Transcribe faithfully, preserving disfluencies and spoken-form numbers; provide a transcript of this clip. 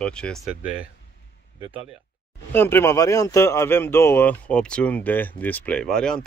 Tot ce este de detaliat. În prima variantă avem două opțiuni de display. Varianta